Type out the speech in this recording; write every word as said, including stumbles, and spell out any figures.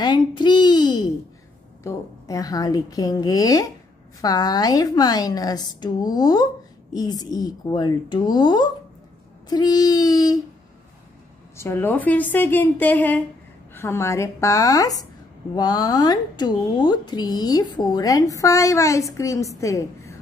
And three. तो यहाँ लिखेंगे five minus two is equal to three. चलो फिर से गिनते हैं। हमारे पास one two three four and five ice creams थे।